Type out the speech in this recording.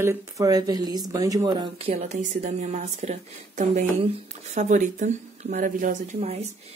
Forever Liss Banho de Morango, que ela tem sido a minha máscara também favorita, maravilhosa demais.